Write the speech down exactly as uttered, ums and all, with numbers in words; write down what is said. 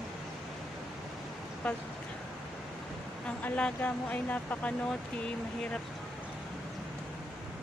Pag ang alaga mo ay napaka-naughty, mahirap.